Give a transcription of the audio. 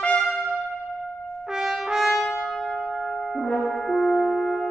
(no speech)